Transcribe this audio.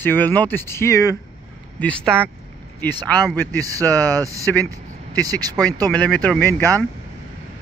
You will notice here, this tank is armed with this 76.2 millimeter main gun.